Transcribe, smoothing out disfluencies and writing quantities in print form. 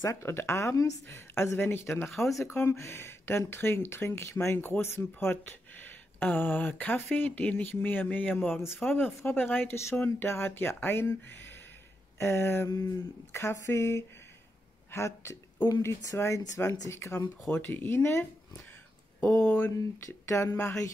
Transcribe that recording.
Und abends, also wenn ich dann nach Hause komme, dann trinke ich meinen großen Pott Kaffee, den ich mir ja morgens vorbereite schon. Da hat ja ein Kaffee hat um die 22 Gramm Proteine. Und dann mache ich